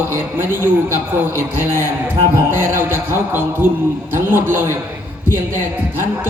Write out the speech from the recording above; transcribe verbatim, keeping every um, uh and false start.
เอ็ดไม่ได้อยู่กับ โฟร์เอ็ด Thailand ครับผม แต่เราจะเข้ากองทุนทั้งหมดเลย เพียงแต่ท่าน